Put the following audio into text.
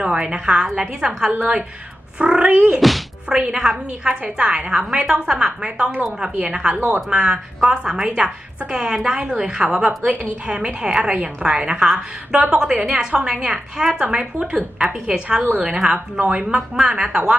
นะคะ และที่สำคัญเลยฟรีฟรีนะคะไม่มีค่าใช้จ่ายนะคะ ไม่ต้องสมัครไม่ต้องลงทะเบียนนะคะ โหลดมาก็สามารถที่จะสแกนได้เลยค่ะ ว่าแบบเอ้ยอันนี้แท้ไม่แท้อะไรอย่างไรนะคะ โดยปกติแล้วเนี่ยช่องแน็กเนี่ยแทบจะไม่พูดถึงแอปพลิเคชันเลยนะคะ น้อยมากๆนะ แต่ว่า